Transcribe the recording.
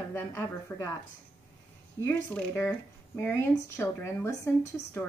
Of them ever forgot. Years later, Marion's children listened to stories.